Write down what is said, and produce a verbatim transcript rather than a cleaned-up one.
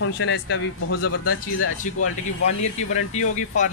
Function है इसका भी, बहुत ज़बरदस्त चीज़ है, अच्छी क्वालिटी की, वन ईयर की वारंटी होगी। फॉर।